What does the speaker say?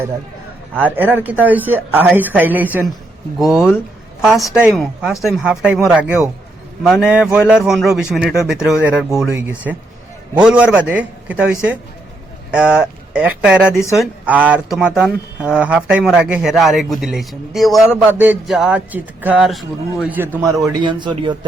Error. আর error কিতা অইছে, আইজ খাইলাইছইন গোল first time, half টাইমর আগেও, মানে পয়লার 15-20 মিনিটর ভিতরেও এরার গোল অইগেছে। গোল অওয়ার বাদে কিতা অইছে, একটা এরা দিছইন, আর তুমাতান হাফ টাইমর আগে হেরা আরেকগু দিলাইছইন। দেওয়ার বাদে যা চিৎকার শুরু অইছে তুমার অডিয়েন্সর ইয়তে।